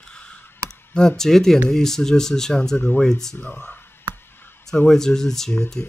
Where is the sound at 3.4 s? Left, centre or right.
Left.